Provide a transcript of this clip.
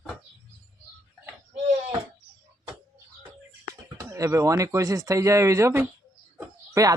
બે. એ ભાઈ, ઓની કોશિશ થઈ જાય એવી છે ભાઈ. ભાઈ.